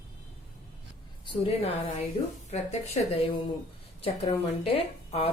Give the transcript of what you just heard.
సూర్యనారాయణుడు ప్రత్యక్ష దైవము. చక్రం అంటే 6.